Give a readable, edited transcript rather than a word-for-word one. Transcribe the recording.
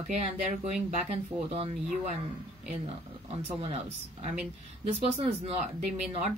Okay, and they're going back and forth on you and on someone else. I mean, this person is not, they may not